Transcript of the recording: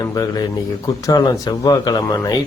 நண்பர்களே, இன்றைக்கி குற்றாலம் செவ்வாய்க்கிழமை நைட்.